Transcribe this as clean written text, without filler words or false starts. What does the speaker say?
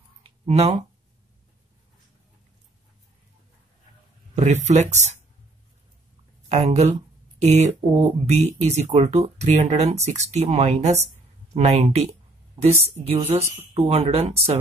Now reflex angle AOB is equal to 360 minus 90. This gives us 270.